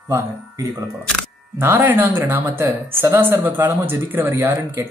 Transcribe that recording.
வாங்க வீடியோக்குள்ள போலாம். நாராயணாங்கிற நாமத்தை சதா சர்வ காலமும் ஜபிக்கிறவர் யாருன்னு கேட்டா